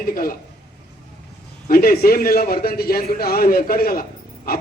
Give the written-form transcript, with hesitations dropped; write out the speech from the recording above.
కల్లా, అంటే సేమ్ నెల వర్ధంతి జయంతి ఉంటే ఎక్కడ గల.